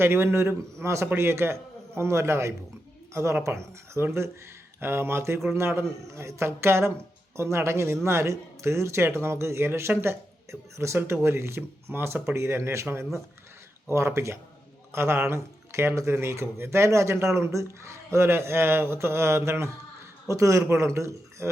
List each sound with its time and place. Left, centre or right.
0.0 s a man's voice: right